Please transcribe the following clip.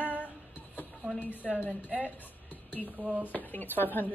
27x equals, I think it's 500.